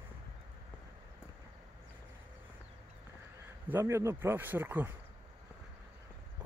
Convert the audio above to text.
Znam jednu profesorku.